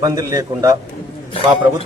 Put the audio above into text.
ఇబ్బందులు లేకుండా మా ప్రభుత్వం.